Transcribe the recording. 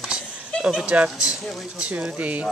Oviduct to the